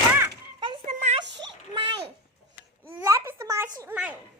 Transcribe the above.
ว่าเป็นสมาชิกใหม่ และเป็นสมาชิกใหม่